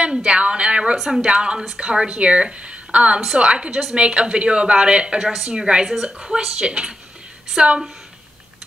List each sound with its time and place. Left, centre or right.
0.0 s a woman's voice: centre
0.9 s a woman's voice: centre
1.2 s a woman's voice: centre